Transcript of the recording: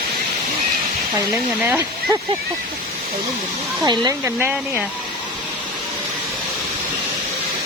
ใครเล่นกันแน่ ใครเล่นกันแน่เนี่ย